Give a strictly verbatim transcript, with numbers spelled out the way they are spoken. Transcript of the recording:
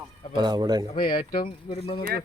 അപ്പോൾ അത് അവിടെയാണ്. അപ്പൊ ഏറ്റവും വരുമ്പോ.